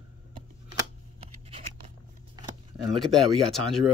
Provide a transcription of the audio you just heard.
And look at that, we got Tanjiro